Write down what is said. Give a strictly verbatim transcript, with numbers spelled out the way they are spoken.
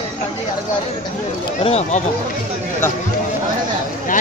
வருங்க பார்ப்போம்.